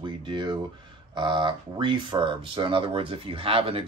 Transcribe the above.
We do refurbs. So in other words, if you have an